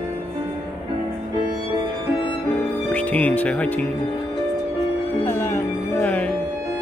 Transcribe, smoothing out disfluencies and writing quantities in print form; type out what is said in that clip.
There's Teen. Say hi, Teen. Hello. Hi.